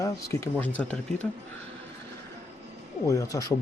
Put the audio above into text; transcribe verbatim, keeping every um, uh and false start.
Скільки можна це терпіти? Ой, а це що?